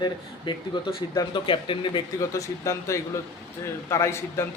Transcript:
ব্যক্তিগত সিদ্ধান্ত, ক্যাপ্টেনের ব্যক্তিগত সিদ্ধান্ত, এগুলো তারাই সিদ্ধান্ত।